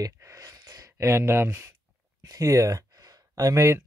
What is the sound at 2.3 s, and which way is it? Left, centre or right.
Speech, right.